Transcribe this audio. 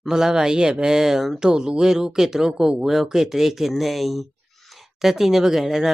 बोला भाई है तोलू रू केतरो को हुए केतरे के नहीं। ते तीन बगैर।